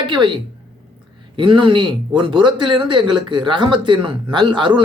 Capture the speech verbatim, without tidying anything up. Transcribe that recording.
வை. இன்னும் நீ உன் புறத்திலிருந்து எங்களுக்கு ரஹமத் என்னும் நல் அருளை.